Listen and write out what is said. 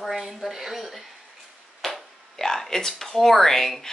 Rain, but it really... Yeah, it's pouring.